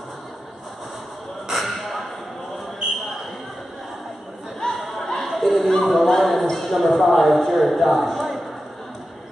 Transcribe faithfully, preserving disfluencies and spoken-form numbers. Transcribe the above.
In the game for the Lions, number five, Jared Dosh.